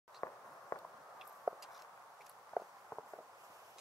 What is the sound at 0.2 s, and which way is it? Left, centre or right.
Walk, left.